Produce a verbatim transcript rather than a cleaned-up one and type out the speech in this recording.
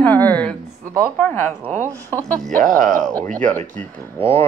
Hearts. The bulk barn has those. Yeah, we gotta keep it warm.